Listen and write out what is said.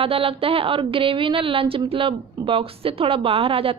लगता है और ग्रेवी ना लंच मतलब बॉक्स से थोड़ा बाहर आ जाता।